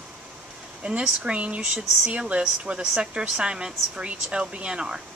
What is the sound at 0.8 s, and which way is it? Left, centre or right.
Speech, centre.